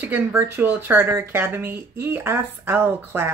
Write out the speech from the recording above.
Michigan Virtual Charter Academy ESL class.